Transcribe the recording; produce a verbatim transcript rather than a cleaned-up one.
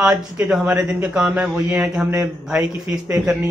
आज के जो हमारे दिन के काम है वो ये है कि हमने भाई की फीस पे करनी।